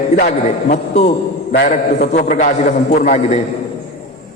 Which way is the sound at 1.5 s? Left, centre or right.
Left.